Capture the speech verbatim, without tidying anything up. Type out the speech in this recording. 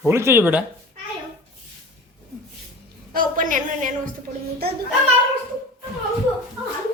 ભૂલી જજો બેટા. આયો. ઉપર નેનો નેનો વસ્તુ પડ્યું તો. આ મારું વસ્તુ, આ મારું.